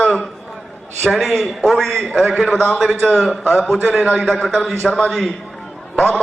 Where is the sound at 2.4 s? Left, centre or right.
Centre.